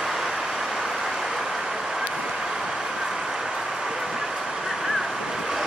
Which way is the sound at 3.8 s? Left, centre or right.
Centre.